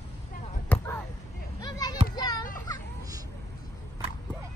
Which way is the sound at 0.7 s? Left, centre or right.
Centre.